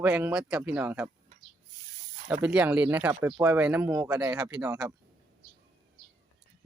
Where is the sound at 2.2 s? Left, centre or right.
Centre.